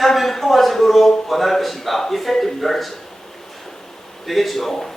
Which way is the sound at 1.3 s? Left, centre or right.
Centre.